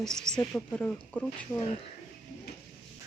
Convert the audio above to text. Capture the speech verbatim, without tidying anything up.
Ось все поперекручували.